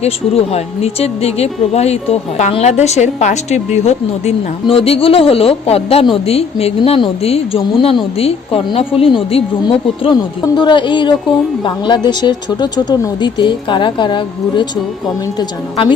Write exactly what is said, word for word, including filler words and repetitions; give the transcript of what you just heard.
শুরু হয়, নিচের দিকে প্রবাহিত হয়। বাংলাদেশের পাঁচটি বৃহৎ নদীর নাম। নদীগুলো হলো পদ্মা নদী, মেঘনা নদী, যমুনা নদী, কর্ণফুলী নদী, ব্রহ্মপুত্র নদী। বন্ধুরা, এই রকম বাংলাদেশের ছোট ছোট নদীতে কারা কারা ঘুরেছো কমেন্টে জানাও। আমি।